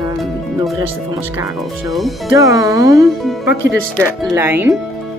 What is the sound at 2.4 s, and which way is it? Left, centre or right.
Speech, centre.